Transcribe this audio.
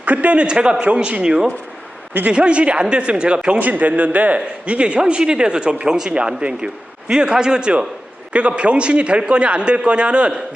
그때는 제가 병신이요. 이게 현실이 안 됐으면 제가 병신 됐는데 이게 현실이 돼서 전 병신이 안 된 게요. 이해 가시겠죠? 그러니까 병신이 될 거냐 안 될 거냐는.